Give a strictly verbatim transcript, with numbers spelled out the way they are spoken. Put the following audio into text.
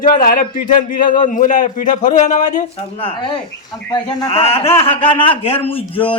જો તારે પીઠે ને પીઠે તો મુલા પીઠે ફરું એના વાજે. સપના. એ, આમ પૈસા નતા. આના હગાના ઘેર મું ગયો.